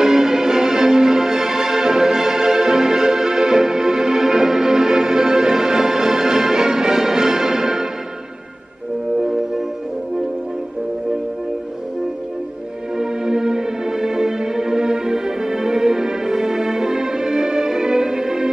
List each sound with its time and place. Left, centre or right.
0.0 s music: centre
12.9 s music: right